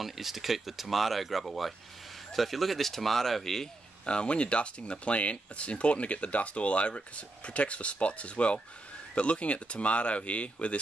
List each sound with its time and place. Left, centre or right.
0.0 s speech: centre
4.0 s speech: left